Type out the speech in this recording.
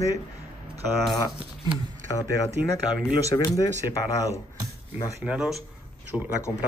Cada pegatina, cada vinilo se vende separado. Imaginaros la compra.